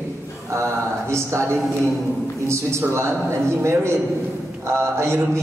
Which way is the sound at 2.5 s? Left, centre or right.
Right.